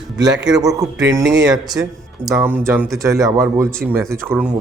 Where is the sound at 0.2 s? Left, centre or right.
Centre.